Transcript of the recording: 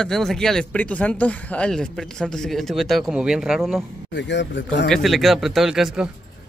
Tenemos aquí al Espíritu Santo. Ah, el Espíritu Santo, este güey está como bien raro, ¿no? Le queda apretado. Como que este le queda apretado el casco.